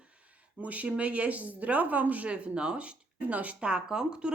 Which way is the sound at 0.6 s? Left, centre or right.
Right.